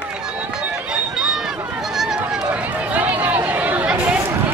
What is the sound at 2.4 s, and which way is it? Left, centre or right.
Chatter, right.